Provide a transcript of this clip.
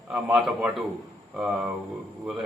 మాతో పాటు.